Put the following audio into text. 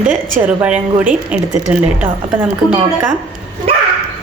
ചെറുപഴം കൂടി എടുത്തിട്ടുണ്ട് കേട്ടോ. അപ്പോൾ നമുക്ക് നോക്കാം.